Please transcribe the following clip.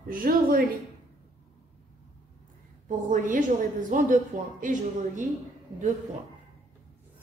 Je relie. Pour relier, j'aurai besoin de points et je relie deux points.